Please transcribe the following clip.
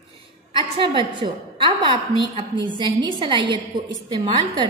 अच्छा बच्चों, अब आपने अपनी ज़हनी सलाहियत को इस्तेमाल कर।